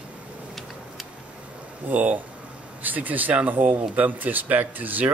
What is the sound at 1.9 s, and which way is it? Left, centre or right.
Speech, right.